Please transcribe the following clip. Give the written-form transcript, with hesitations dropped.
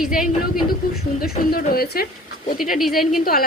ডিজাইনগুলোও কিন্তু খুব সুন্দর সুন্দর রয়েছে, প্রতিটা ডিজাইন কিন্তু আলাদা।